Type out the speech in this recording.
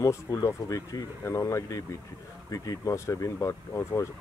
Almost pulled off a victory, an unlikely victory it must have been, but